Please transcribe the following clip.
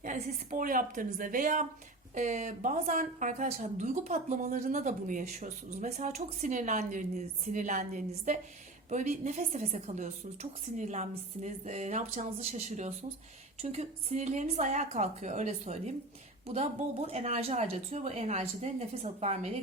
Yani siz spor yaptığınızda veya bazen arkadaşlar duygu patlamalarına da bunu yaşıyorsunuz. Mesela çok sinirlendiğinizde böyle bir nefes nefese kalıyorsunuz. Çok sinirlenmişsiniz. Ne yapacağınızı şaşırıyorsunuz. Çünkü sinirleriniz ayağa kalkıyor, öyle söyleyeyim. Bu da bol bol enerji harcatıyor. Bu enerji de nefes alıp vermeyle.